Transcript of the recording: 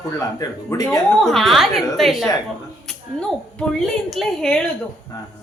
ಪುಳ್ಳ ಅಂತ ಹೇಳುದು, ಗುಡಿಗೆಯನ್ನು ಪುಳ್ಳಿ ಅಂತ ಹೇಳುದು, ಅದು ಹಾಗೆಂತ ಇಲ್ಲ. ವಿಷಯ ಆಗುದು. ನೋ, ಪುಳ್ಳಿ ಅಂತಲೇ ಹೇಳುದು. ಹಾ.